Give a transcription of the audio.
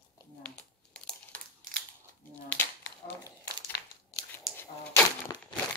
No. No. Oh. Oh gosh.